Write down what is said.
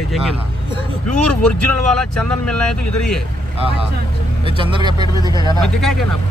जंगल pure original वाला चंदन मिलना है तो इधर ही है। हाँ। ये चंदन का पेड़ भी दिखेगा ना? मैं दिखाएगा ना आपको।